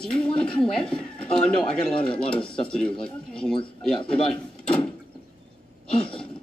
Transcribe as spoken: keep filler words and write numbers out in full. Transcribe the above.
Do you want to come with? Uh, no, I got a lot of a lot of stuff to do, like Okay. homework. Yeah, okay, bye.